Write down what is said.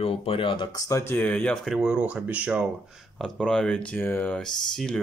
Порядок. Кстати, я в Кривой Рог обещал отправить Сильвер.